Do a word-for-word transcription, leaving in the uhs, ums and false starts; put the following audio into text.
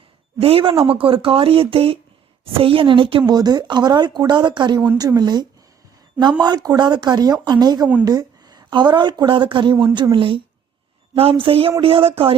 தேவன் நமக்கு ஒரு காரியத்தை செய்ய நினைக்கும் போது அவரால் கூடாத காரியம் ஒன்றுமில்லை. நம்மால் கூடாத காரியம் அநேகம் உண்டு, அவரால் கூடாத காரியம் ஒன்றுமில்லை. நாம் செய்ய முடியாத காரியம்.